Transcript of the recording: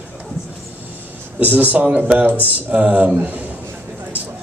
This is a song about.